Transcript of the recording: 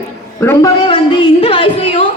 ரொம்பவே வந்து இந்த வயசுலயும்.